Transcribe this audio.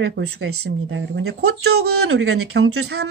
볼 수가 있습니다. 그리고 이제 코 쪽은 우리가 이제 경추 3,